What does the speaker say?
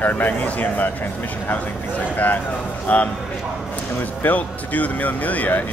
Our magnesium transmission housing, things like that. It was built to do the Mille Miglia.